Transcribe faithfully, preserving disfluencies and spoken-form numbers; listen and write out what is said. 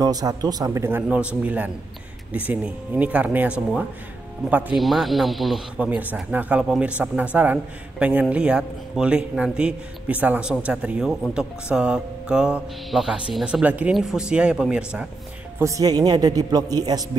nol satu sampai dengan nol sembilan di sini. Ini karnea semua, empat lima enam puluh pemirsa. Nah, kalau pemirsa penasaran pengen lihat, boleh nanti bisa langsung chat Rio untuk ke lokasi. Nah, sebelah kiri ini fuchsia ya pemirsa. Fuchsia ini ada di blok I S B.